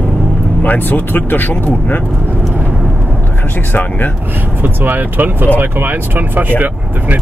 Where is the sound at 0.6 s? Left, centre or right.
Left.